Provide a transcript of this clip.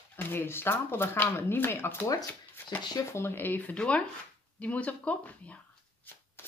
Een hele stapel, daar gaan we niet mee akkoord. Dus ik shuffle nog even door. Die moet op kop. Ja.